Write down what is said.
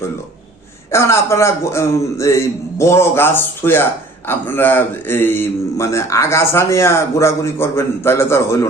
হইল। এখন আপনারা এই বড় গাছ থুয়া আপনারা এই মানে আগাছা নিয়ে ঘোরাঘুরি করবেন, তাহলে তো আর হইল।